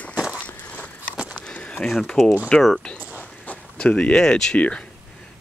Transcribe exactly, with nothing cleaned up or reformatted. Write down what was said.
And pull dirt to the edge here.